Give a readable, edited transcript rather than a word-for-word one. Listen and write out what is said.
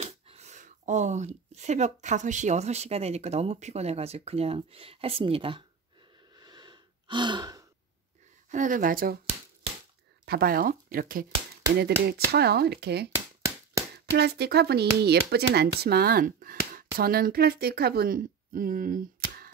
새벽 5시, 6시가 되니까 너무 피곤해가지고 그냥 했습니다. 하나들 마저 봐봐요. 이렇게 얘네들을 쳐요. 이렇게 플라스틱 화분이 예쁘진 않지만 저는 플라스틱 화분.